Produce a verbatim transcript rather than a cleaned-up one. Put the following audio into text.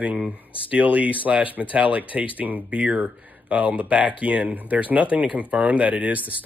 Steely slash metallic tasting beer uh, on the back end. There's nothing to confirm that it is the